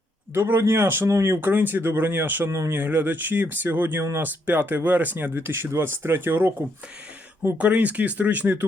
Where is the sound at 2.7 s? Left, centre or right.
Right.